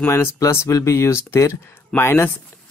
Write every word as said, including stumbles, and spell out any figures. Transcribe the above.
Minus plus will be used there, minus.